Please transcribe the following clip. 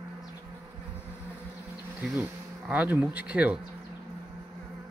되게 아주 묵직해요.